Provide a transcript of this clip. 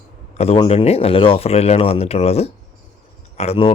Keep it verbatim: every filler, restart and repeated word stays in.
അതുകൊണ്ട് തന്നെ നല്ലൊരു ഓഫറിലാണ് വന്നിട്ടുള്ളത്. അറുന്നൂറ്.